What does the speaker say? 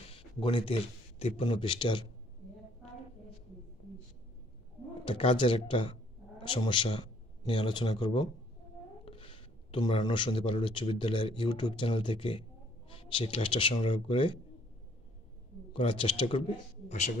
গণিতের 53 পৃষ্ঠার একটা কাজের একটা সমস্যা নিয়ে আলোচনা করব। তোমরা নরসিংদী পাইলট উচ্চ বিদ্যালয়ের ইউটিউব চ্যানেল থেকে সেই ক্লাসটা সংগ্রহ করে করার চেষ্টা করবে। আশা করি।